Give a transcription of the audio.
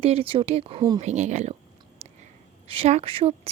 চোটে ঘুম ভেঙে গেল। শাক সবজি।